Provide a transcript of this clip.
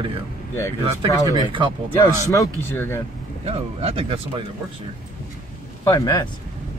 Video. Yeah, because I think it's gonna be a couple times. Yo, Smokey's here again. Yo, I think that's somebody that works here. Probably Matt.